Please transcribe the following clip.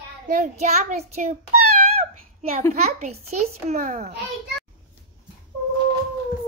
No job is too big. No pup is too small.